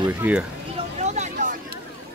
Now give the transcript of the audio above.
We're here.